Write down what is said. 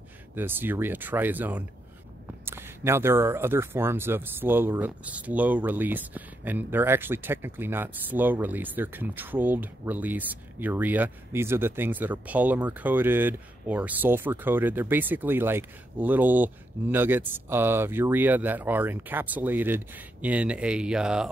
This urea triazone. Now, there are other forms of slow release, and they're actually technically not slow release, they're controlled release urea. These are the things that are polymer coated or sulfur coated. They're basically like little nuggets of urea that are encapsulated in a